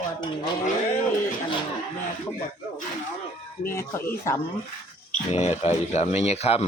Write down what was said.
อนนี้อันแม่เขาบอก แม่เขาอีสำ แม่เขาอีสำ แม่ยายคำ